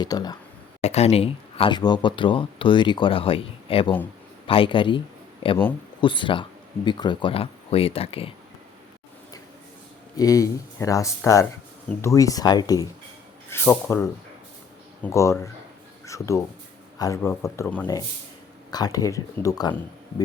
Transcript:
তলা। এখানে আসবাবপত্র তৈরি করা হয় এবং পাইকারি এবং খুচরা বিক্রয় করা হয়ে থাকে। এই রাস্তার দুই সাইডে সকল ঘর শুধু আসবাবপত্র মানে কাঠের দোকান।